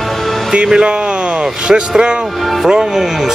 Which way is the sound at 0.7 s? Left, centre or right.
Right.